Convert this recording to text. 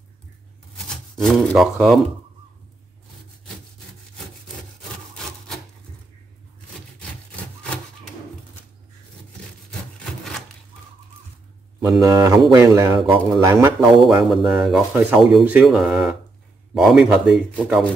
Gọt khóm. Mình không quen là gọt lạng mắt lâu các bạn, mình gọt hơi sâu vô chút xíu là bỏ miếng thịt đi, mất công.